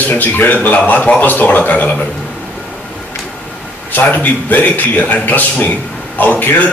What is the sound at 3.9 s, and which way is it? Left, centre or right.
A man's voice, left.